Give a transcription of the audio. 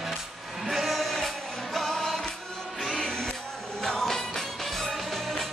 Never you be alone.